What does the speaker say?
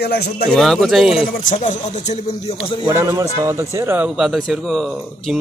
उहाँको चाहिँ वडा नम्बर 6 अध्यक्ष र उपाध्यक्षहरूको टिम।